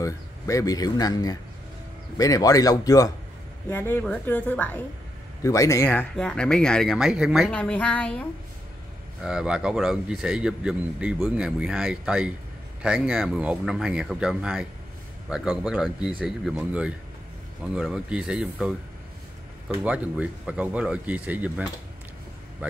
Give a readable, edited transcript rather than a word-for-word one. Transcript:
Bé bị thiểu năng nha. Bé này bỏ đi lâu chưa? Dạ đi bữa trưa thứ bảy. Thứ bảy này hả? Dạ. Nay mấy ngày, ngày mấy, tháng mấy? Dạ, ngày 12 á. Bà con bắt đầu chia sẻ giúp dùm đi bữa ngày 12 tây tháng 11 năm 2022. Bà con bắt đầu chia sẻ giúp dùm mọi người. Mọi người là chia sẻ giùm tôi. Tôi quá chuẩn bị, bà con bắt đầu chia sẻ giùm em. Bà